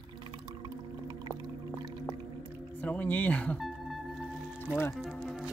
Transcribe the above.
ស្នុកនេះញីឈ្មោះ។